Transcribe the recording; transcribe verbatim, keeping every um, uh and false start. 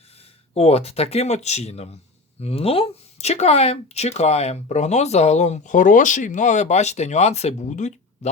От, таким от чином. Ну, чекаємо, чекаємо. Прогноз загалом хороший, ну, але бачите, нюанси будуть.